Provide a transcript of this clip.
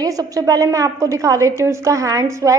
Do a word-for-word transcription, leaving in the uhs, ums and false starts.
ये सबसे पहले मैं आपको दिखा देती हूँ इसका हैंड स्वैग।